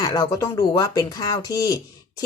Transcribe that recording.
เราก็ต้องดูว่าเป็นข้าวที่